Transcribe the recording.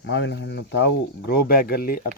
ಮಾವಿನ ಹಣ್ಣು ತಾವು ಗ್ರೋ ಬ್ಯಾಗಲ್ಲಿ.